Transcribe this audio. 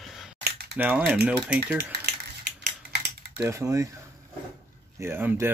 Now, I am no painter. Definitely. Yeah, I'm